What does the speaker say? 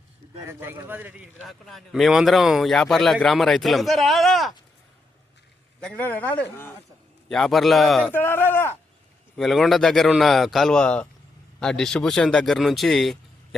మేమందరం యాపర్ల గ్రామ రైతులం. యాపర్ల వెలగొండ దగ్గర ఉన్న కాలువ ఆ డిస్ట్రిబ్యూషన్ దగ్గర నుంచి.